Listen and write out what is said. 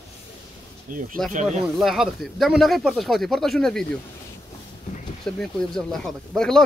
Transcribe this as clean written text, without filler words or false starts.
الله يحفظك، الله يحفظك. دعمونا غير partage خوتي، بارطاجوا لنا الفيديو. شابين خويا بزاف، الله يحفظك، بارك الله.